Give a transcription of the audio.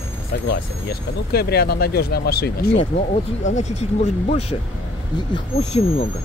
Согласен, Ешка. Ну, Кемри, она надежная машина. Нет, но вот она чуть-чуть может больше, и их очень много.